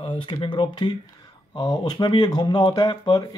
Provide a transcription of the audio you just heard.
Skipping rope थी, उसमें भी ये घूमना होता है, पर।